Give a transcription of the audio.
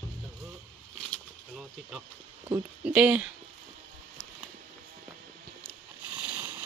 Cú đê.